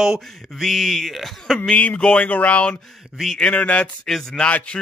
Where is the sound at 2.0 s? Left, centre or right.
Left.